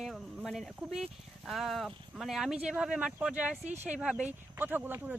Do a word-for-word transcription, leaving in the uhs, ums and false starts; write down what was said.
মানে খুবই আহ, মানে আমি যেভাবে মাঠ পর্যায়ে আছি সেইভাবেই কথাগুলো তুলে।